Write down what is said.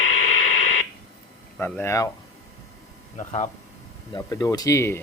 ตัดแล้ว นะครับ เดี๋ยวไปดูที่